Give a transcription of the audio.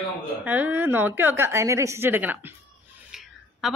അത് നോക്കി നോക്കാം, അതിനെ രക്ഷിച്ചെടുക്കണം.